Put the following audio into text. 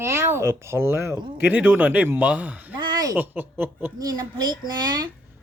แล้ว เออพอแล้ว กินให้ดูหน่อยได้มา ได้ นี่น้ำพริกนะ